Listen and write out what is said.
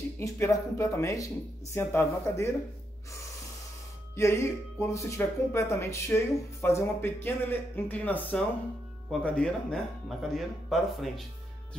Inspirar completamente, sentado na cadeira. E aí, quando você estiver completamente cheio, fazer uma pequena inclinação com a cadeira, né? Na cadeira, para frente.